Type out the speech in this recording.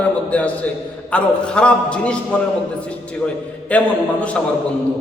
মধ্যে আসে, আরো খারাপ জিনিস মনের মধ্যে সৃষ্টি হয়, এমন মানুষ আমার বন্ধু।